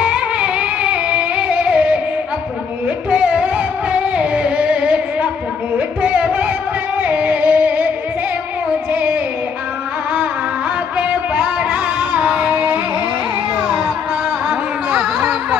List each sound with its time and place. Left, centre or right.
0.0 s music: centre
3.1 s music: right
7.0 s singing: right
8.9 s music: right
11.0 s music: right